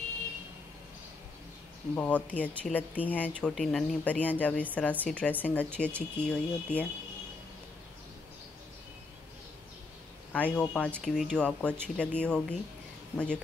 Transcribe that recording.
बहुत ही अच्छी लगती हैं छोटी नन्ही परियां जब इस तरह से ड्रेसिंग अच्छी अच्छी की हुई होती है। I hope आज की वीडियो आपको अच्छी लगी होगी। मुझे।